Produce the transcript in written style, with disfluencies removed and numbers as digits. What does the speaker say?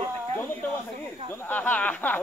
Yo no te voy a seguir, yo no te voy a seguir.